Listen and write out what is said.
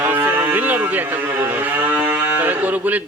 হচ্ছে এবং ভিন্ন রূপে একটা গরু মনে হচ্ছে। তবে গরুগুলির।